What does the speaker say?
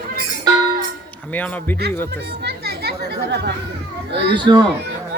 আমি on video করতেছি। কৃষ্ণ।